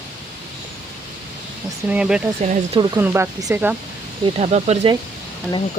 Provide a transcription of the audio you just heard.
મસ્ત અહીંયા બેઠા છે ને હજુ થોડું ઘણું બાકી છે કામ, તો એ ઢાબા પર જાય અને હું.